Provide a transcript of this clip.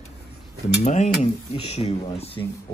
The main issue, I think,